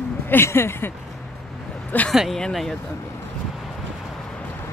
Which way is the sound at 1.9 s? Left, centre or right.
Left.